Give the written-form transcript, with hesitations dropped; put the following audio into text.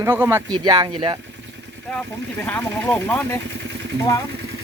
เขาก็มากรีดยางอยู่แล้ว แต่ว่าผมสิไปหาหมองโล่งๆนอนเด้เพราะว่ามัน